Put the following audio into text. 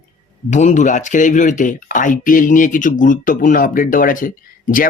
বন্ধুরা, আজকের এই ভিডিওতে আইপিএল নিয়ে কিছু গুরুত্বপূর্ণ আপডেট দেওয়ার আছে। যেমন